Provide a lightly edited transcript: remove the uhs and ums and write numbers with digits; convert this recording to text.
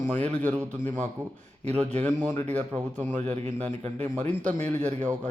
మేలు జరుగుతుంది మాకు. ఈరోజు జగన్మోహన్ రెడ్డి గారి ప్రభుత్వంలో జరిగిన దానికంటే మరింత మేలు జరిగే అవకాశం.